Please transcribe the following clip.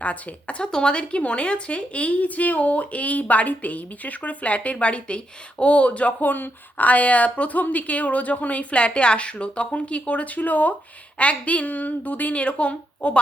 আছে। আচ্ছা, তোমাদের কি মনে আছে এই যে ও এই বাড়িতেই, বিশেষ করে ফ্ল্যাটের বাড়িতেই, ও যখন প্রথম দিকে ওরও যখন ওই ফ্ল্যাটে আসলো তখন কি করেছিল ও? একদিন দুদিন এরকম ও।